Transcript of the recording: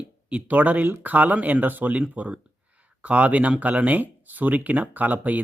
இத்தொடரில் கலன் என்ற சொல்லின் பொருள். காவினம் கலனே சுருக்கின கலப்பை.